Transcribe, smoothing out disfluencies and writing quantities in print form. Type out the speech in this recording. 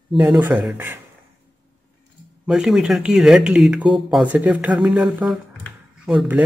Nanofarad. Multimeter की red lead को positive terminal पर और ब्लैक।